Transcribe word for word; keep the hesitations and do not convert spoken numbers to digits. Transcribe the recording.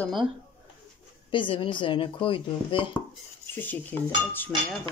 Bezemin üzerine koydum ve şu şekilde açmaya